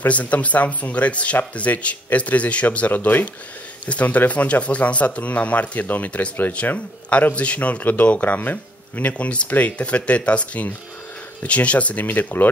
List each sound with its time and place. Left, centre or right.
0.0 s speech: left